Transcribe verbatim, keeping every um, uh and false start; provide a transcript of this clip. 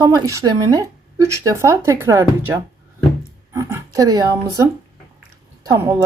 Yıkama işlemini üç defa tekrarlayacağım. Tereyağımızın tam olarak.